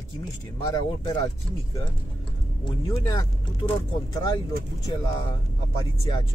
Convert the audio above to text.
Alchimiștii, în marea operă alchimică, uniunea tuturor contrariilor duce la apariția.